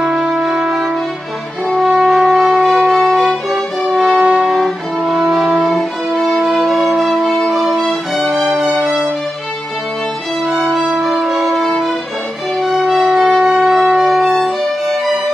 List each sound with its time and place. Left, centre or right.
0.1 s music: centre
1.9 s music: centre
2.9 s violin: centre
4.0 s music: right
4.5 s music: centre
5.4 s music: centre
6.7 s music: centre
8.5 s music: centre
10.4 s music: centre
13.0 s shofar: centre
14.3 s violin: centre